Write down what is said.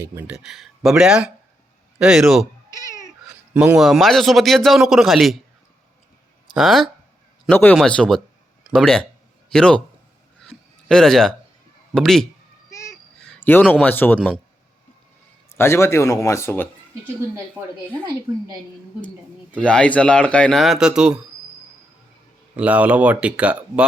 एक मिनट बबड्या, ए हिरो, मग माझ्यासोबत येत जाऊ नको ना खाली. हां, नको येऊ माझ्यासोबत बबड्या, हिरो, ए राजा, बबडी, येऊ नको माझ्यासोबत मग, अजिबात येऊ नको माझ्यासोबत. तिची गुंदल पड गई ना माझी गुंडणी गुंडणी. तुझ्या आईचा लाड काय ना, तर तू लावला बुवा टिक्का.